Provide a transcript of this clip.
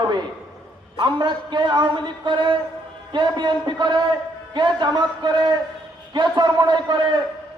হবে। আমরা কে আওয়ামী লীগ করে, কে বিএনপি করে, কে জামাত করে, কে চরমোনাই করে।